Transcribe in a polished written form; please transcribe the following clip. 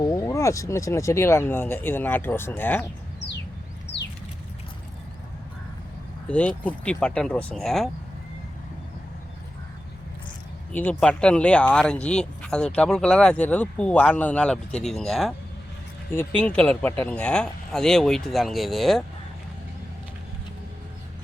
பூரா சின்ன சின்ன செடிகளாக இருந்தாங்க. இது நாட்டு ரோஸுங்க. இது குட்டி பட்டன் ரோஸுங்க. இது பட்டன்லேயே ஆரஞ்சு, அது டபுள் கலராக தெரிகிறது, பூ வாடினதுனால அப்படி தெரியுதுங்க. இது பிங்க் கலர் பட்டனுங்க, அதே ஒயிட்டு தானுங்க இது.